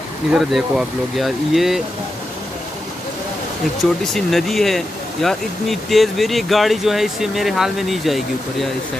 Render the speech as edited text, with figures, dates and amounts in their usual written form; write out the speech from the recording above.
इधर देखो आप लोग यार, ये एक छोटी सी नदी है यार, इतनी तेज़ मेरी गाड़ी जो है इससे मेरे हाल में नहीं जाएगी ऊपर यार इस साइड।